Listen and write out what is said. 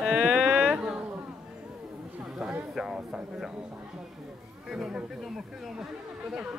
撒娇撒娇。